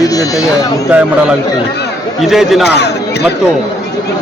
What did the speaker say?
5 ಗಂಟೆಗೆ ಮುಕ್ತಾಯ ಮಾಡಲಾಗುತ್ತದೆ. ಇದೇ ದಿನ ಮತ್ತು.